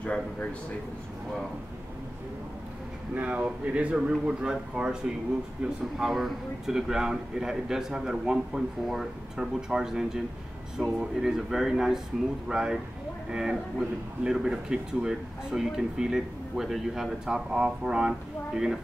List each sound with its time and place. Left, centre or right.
0.0 s a man's voice: centre
3.2 s speech: centre